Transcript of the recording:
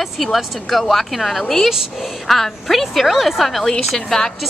He loves to go walking on a leash. Pretty fearless on a leash, in fact. Just